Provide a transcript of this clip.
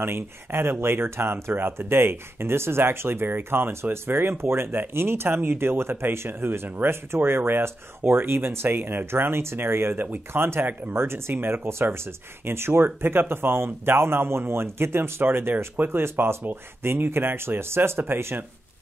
At a later time throughout the day. And this is actually very common. So it's very important that anytime you deal with a patient who is in respiratory arrest or even say in a drowning scenario that we contact emergency medical services. In short, pick up the phone, dial 911, get them started there as quickly as possible. Then you can actually assess the patient.